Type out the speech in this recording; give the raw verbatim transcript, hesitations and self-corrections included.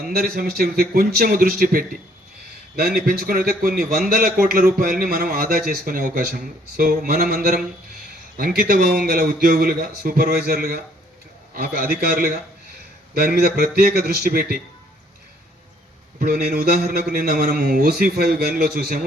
అందరి సమస్య గురించి కొంచెము దృష్టి పెట్టి దాన్ని పెంచుకున్నట్లయితే కొన్ని వందల కోట్ల రూపాయలని మనం ఆదా చేసుకునే అవకాశం ఉంది. సో మనమందరం అంకిత భావం గల ఉద్యోగులుగా, సూపర్వైజర్లుగా, అధికారులుగా దాని మీద ప్రత్యేక దృష్టి పెట్టి, ఇప్పుడు నేను ఉదాహరణకు నిన్న మనము ఓసీ ఫైవ్ గన్లో చూసాము.